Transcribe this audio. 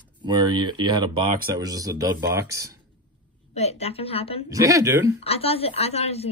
Where you had a box that was just a dud box. Wait, that can happen? Yeah, dude. I thought it was.